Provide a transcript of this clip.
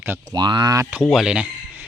ก็กวาดทั่วเลยนะ